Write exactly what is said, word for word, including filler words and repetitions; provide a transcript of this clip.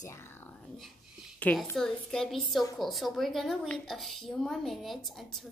Down. Okay. Yeah, so it's gonna be so cool. So we're gonna wait a few more minutes until.